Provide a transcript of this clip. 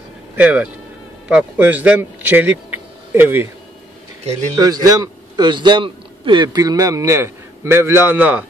Evet. Bak Özlem Çelik evi. Gelinlik Özlem bilmem ne. Mevlana.